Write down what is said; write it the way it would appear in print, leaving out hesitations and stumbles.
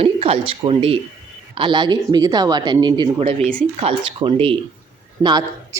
కాల్చుకోండి. అలాగే మిగతా వాటన్నింటిని కూడా వేసి కాల్చుకోండి. నా.